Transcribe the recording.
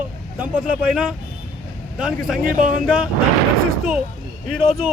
దంపతుల పైన దానికి సంఘీభావంగా దాన్ని నిరసిస్తూ ఈరోజు.